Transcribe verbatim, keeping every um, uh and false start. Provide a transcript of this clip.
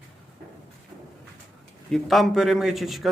І там перемичечка.